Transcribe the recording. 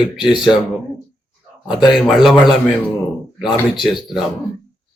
Help చేశాము. అతనికి మళ్ళా మళ్ళా మేము ప్రామిస్ చేస్తున్నాము.